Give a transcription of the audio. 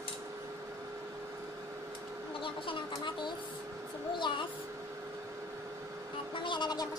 Lagyan ko siya ng kamatis, sibuyas, at mamaya lalagyan ko